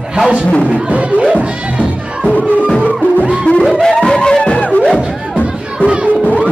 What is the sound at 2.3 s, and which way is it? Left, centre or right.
Music, centre.